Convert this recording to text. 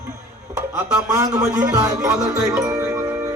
आता मांग म्हणजे काय, कॉलर टाईट.